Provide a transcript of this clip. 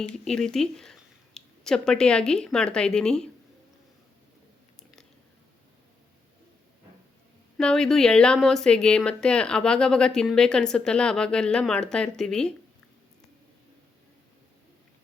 ಈ ರೀತಿ ಚಪ್ಪಟೆಯಾಗಿ ಮಾಡ್ತಾಯಿದ್ದೀನಿ. ನಾವು ಇದು ಎಳ್ಳಮಾವಾಸ್ಯೆಗೆ ಮತ್ತು ಅವಾಗವಾಗ ತಿನ್ಬೇಕನ್ಸುತ್ತಲ್ಲ, ಅವಾಗೆಲ್ಲ ಮಾಡ್ತಾ ಇರ್ತೀವಿ.